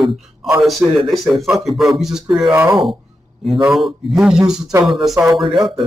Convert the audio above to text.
and all that shit. And they said, fuck it, bro, we just create our own. You know, you used to telling us already out there.